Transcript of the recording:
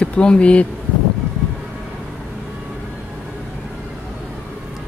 Теплом веет.